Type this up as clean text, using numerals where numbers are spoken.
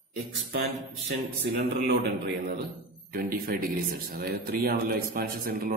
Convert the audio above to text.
Expansion സിലിണ്ടറിലോട്ട് enter ചെയ്യുന്നത് 25 degree Celsius. അതായത് 3 ആണല്ലോ എക്സ്പാൻഷൻ സിലിണ്ടറിലോട്ട്.